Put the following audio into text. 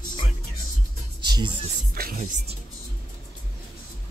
Jesus Christ.